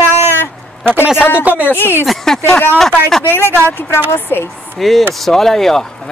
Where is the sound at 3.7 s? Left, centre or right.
Left.